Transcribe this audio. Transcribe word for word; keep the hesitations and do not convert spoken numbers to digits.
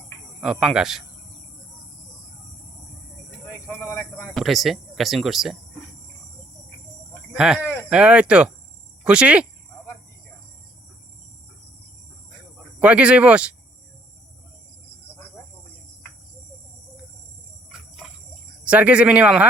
ও পাঙ্গাস উঠেছে, ক্যাচিং করছে। হ্যাঁ, এই তো খুশি। কয় কেজি বস? চার কেজি মিনিমাম। হ্যাঁ।